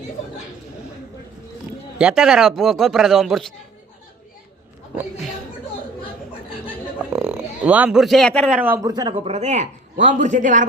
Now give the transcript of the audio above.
எத்தனை தடவை கூப்பிட்றது உன் புருஷன்? உன் புருஷன் எத்தனை தடவை உன் புருஷனை கூப்பிட்றது? உன் புருஷத்தை வர.